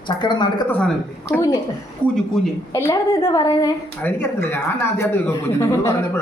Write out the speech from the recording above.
ചക്കയുടെ നടുക്കത്തെ സാധനമില്ലേ? കൂഞ്ഞ്. കൂഞ്ഞു കൂഞ്ഞ്. എല്ലായിടത്തും ഇത് പറയുന്നേ. അതെനിക്കറിയത്തില്ല, ഞാൻ ആദ്യമായിട്ട് കേൾക്കും കൂഞ്ഞ്. നിങ്ങൾ പറഞ്ഞപ്പോഴാണ്.